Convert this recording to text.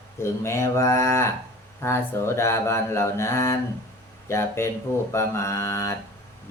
ถึงแม้ว่าพระโสดาบันเหล่านั้นจะเป็นผู้ประมาท